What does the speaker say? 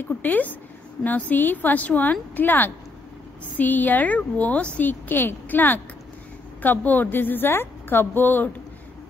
Kutis. Now see first one, clock. C-L-O-C-K, clock. Cupboard. This is a cupboard.